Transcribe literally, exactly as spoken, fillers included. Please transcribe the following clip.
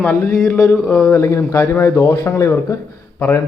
നല്ല രീതിയിലുള്ളൊരു അല്ലെങ്കിലും കാര്യമായ ദോഷങ്ങൾ ഇവർക്ക് പറയേണ്ട.